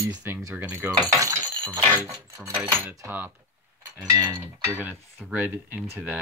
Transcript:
These things are going to go from right in the top, and then they're going to thread into that.